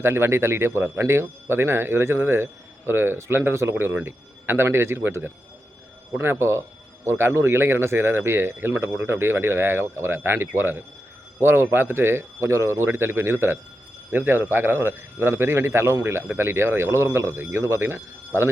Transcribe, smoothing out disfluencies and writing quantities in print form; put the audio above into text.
வண்டி தள்ளிக்கிட்டே போகிறார். வண்டியும் பார்த்தீங்கன்னா இவர் வச்சிருந்தது ஒரு ஸ்ப்ளெண்டர்னு சொல்லக்கூடிய ஒரு வண்டி. அந்த வண்டியை வச்சுட்டு போயிட்டுருக்காரு. உடனே அப்போது ஒரு கல்லூரி இளைஞர் என்ன செய்கிறாரு, அப்படியே ஹெல்மெட்டை போட்டுக்கிட்டு அப்படியே வண்டியில் வேகமாக அவரை தாண்டி போகிறாரு. போகிறவர் பார்த்துட்டு கொஞ்சம் ஒரு 100 அடி தள்ளி போய் நிறுத்துறாரு. நிறுத்தி அவர் பார்க்குறாரு. இவர் அந்த பெரிய வண்டி தள்ளவும் முடியல, அப்படியே தள்ளிட்டே வர. எவ்வளோ தூரம் தள்ளுறது? இங்கேருந்து பார்த்தீங்கன்னா 15.